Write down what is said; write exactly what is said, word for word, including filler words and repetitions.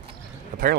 Apparently.